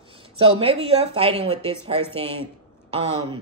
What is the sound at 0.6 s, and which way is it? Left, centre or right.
A woman's voice, centre.